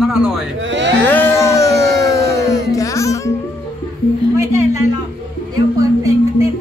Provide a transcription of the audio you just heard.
อร่อย ไม่ได้อะไรหรอกเดี๋ยวเปิดเพลงไปเต้น